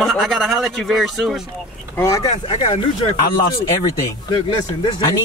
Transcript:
I got to holler at you very soon. Oh, I got a new joint for you, I lost everything. Look, listen, this joint.